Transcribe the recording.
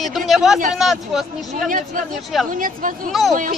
Dumneavoastră n-ați fost nici el, nici el, nici el. Nu ne-ați văzut. Nu,